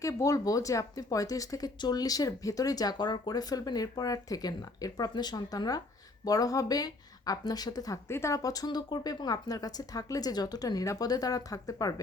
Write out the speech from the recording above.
বলবো যে আপনি 35 থেকে 40-এর ভেতরে যা করার করে ফেলবেন, এরপর আর থেকেন না। এরপর আপনার সন্তানরা বড় হবে, আপনার সাথে থাকতেই তারা পছন্দ করবে এবং আপনার কাছে থাকলে যে যতটা নিরাপদে তারা থাকতে পারবে।